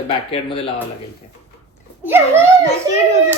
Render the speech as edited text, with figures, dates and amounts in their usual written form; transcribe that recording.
Backyard मध्ये लावावं लागेल ते. Backyard.